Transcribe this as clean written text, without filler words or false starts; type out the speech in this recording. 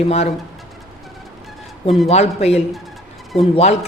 மாறும். உன் வாழ்க்கையில்.